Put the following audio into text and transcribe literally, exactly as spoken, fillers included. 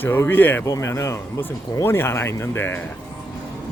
저 위에 보면은 무슨 공원이 하나 있는데.